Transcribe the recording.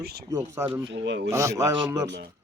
Yok zaten kanatlı hayvanlar.